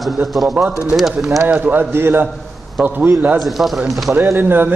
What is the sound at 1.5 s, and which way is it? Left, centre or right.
Speech, right.